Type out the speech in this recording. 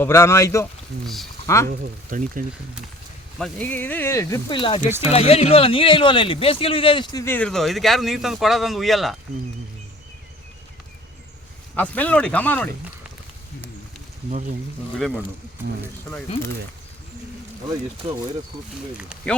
ಗೊಬ್ಬರನೂ ಆಯಿತು. ಹಾಂ. ತಣಿ ತಣಿ. ಮತ್ತೆ ಈಗ ಇದು ಡ್ರಿಪ್ ಇಲ್ಲ, ಜೆಟ್ ಇಲ್ಲ, ಏನು ಇಲ್ವಲ್ಲ, ನೀರೇ ಇಲ್ವಲ್ಲ ಇಲ್ಲಿ. ಬೇಸಿಗೆಲೂ ಇದೇ ಸ್ಥಿತಿ ಇದ್ರದ್ದು. ಇದಕ್ಕೆ ಯಾರು ನೀರು ತಂದು ಕೊಡೋದೊಂದು ಉಯ್ಯಲ್ಲ. ಆ ಸ್ಮೆಲ್ ನೋಡಿ, ಘಮ ನೋಡಿ. ನೋಡ್ರಿ. ಬಿಳೆ ಮಣ್ಣು. ಅದುವೇ. ಅಲ್ಲ, ಎಷ್ಟು ವೈರಸ್ಗಳು ತುಂಬ ಇದೆ.